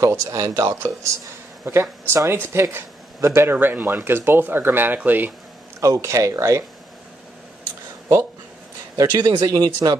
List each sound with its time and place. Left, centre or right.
0.0 s speech: right
1.7 s speech: right
5.8 s speech: right
8.9 s speech: right
9.5 s speech: right